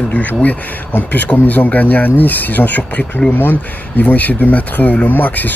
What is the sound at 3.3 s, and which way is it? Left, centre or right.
Speech, left.